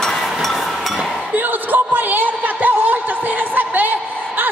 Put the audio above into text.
E os companheiros que até hoje estão sem receber.